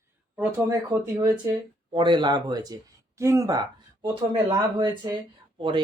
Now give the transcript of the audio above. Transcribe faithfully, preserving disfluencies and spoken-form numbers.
প্রথমে ক্ষতি হয়েছে, পরে লাভ হয়েছে, কিংবা প্রথমে লাভ হয়েছে, পরে।